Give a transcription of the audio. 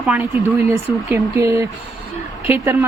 પાણીથી ધોઈ લેશું, કેમ કે ખેતરમાં.